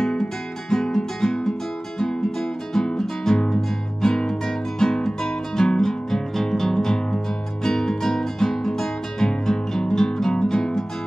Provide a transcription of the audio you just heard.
(no speech)